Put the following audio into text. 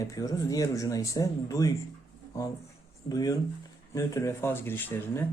Yapıyoruz. Diğer ucuna ise duyun nötr ve faz girişlerini.